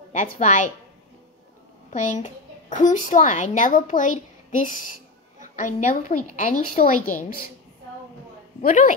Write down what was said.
That's right. Playing Cool Story. I never played this. I never played any story games. What do I